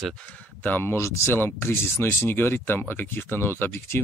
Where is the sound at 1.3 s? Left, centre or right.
Left.